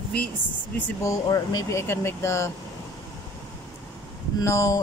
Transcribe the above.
Visible, or maybe I can make the no.